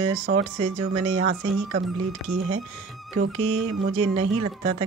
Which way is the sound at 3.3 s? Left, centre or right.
Right.